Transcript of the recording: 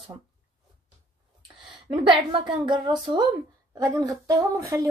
من بعد ما كنقرصهم غادي نغطيهم ونخليهم.